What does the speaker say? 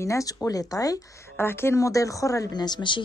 و les tailles. راه كاين موديل آخر البنات ماشي.